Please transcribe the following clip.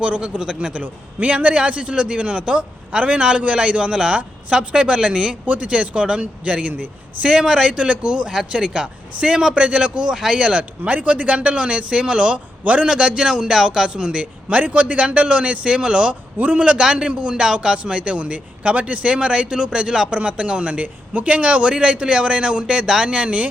పూర్వక కృతజ్ఞతలు. మీ అందరి ఆశీస్సుల దీవెనలతో 64,500 సబ్స్క్రైబర్లని పూర్తి చేసుకోవడం జరిగింది. సీమ రైతులకు హెచ్చరిక, సీమ ప్రజలకు హై అలర్ట్. మరికొద్ది గంటల్లోనే సీమలో వరుణ గర్జన ఉండే అవకాశం ఉంది. మరికొద్ది గంటల్లోనే సీమలో ఉరుముల గాండ్రింపు ఉండే అవకాశం అయితే ఉంది. కాబట్టి సీమ రైతులు, ప్రజలు అప్రమత్తంగా ఉండండి. ముఖ్యంగా వరి రైతులు ఎవరైనా ఉంటే ధాన్యాన్ని